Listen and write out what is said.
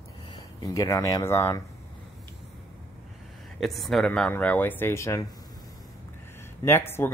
You can get it on Amazon. It's the Snowdoun Mountain Railway Station. Next, we're